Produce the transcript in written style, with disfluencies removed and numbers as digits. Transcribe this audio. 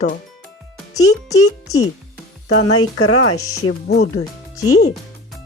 Ті-ті-ті, та найкращі будуть ті,